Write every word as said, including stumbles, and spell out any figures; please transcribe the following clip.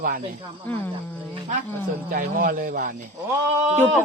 บานนี่ อืม สนใจพ่อเลยบานนี่ โอ้ จุบ